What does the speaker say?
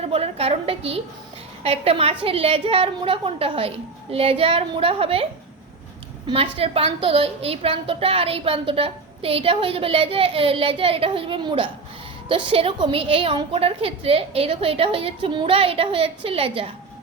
বলার কারণটা কি, একটা মাছের লেজা আর মুড়া কোনটা হয়? লেজা আর মুড়া হবে মাছটার প্রান্তদ্বয়, এই প্রান্তটা আর এই প্রান্তটা। তো এইটা হয়ে যাবে লেজা, লেজা আর এটা হয়ে যাবে মুড়া। তো সেরকমই এই অঙ্কটার ক্ষেত্রে এই দেখো, এটা হয়ে যাচ্ছে মুড়া, এটা হয়ে যাচ্ছে লেজা।